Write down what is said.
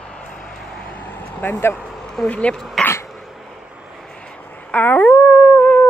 Bandom užlipt. Au!